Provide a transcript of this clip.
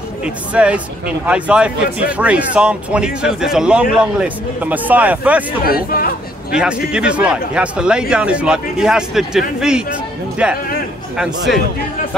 It says in Isaiah 53, Psalm 22, there's a long, long list. The Messiah, first of all, he has to give his life. He has to lay down his life. He has to defeat death and sin.